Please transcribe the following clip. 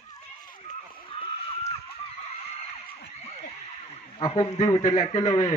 A khum diu te le kilo e.